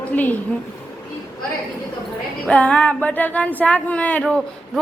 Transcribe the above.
રોટલી. હા, બટાકાનું શાક ને.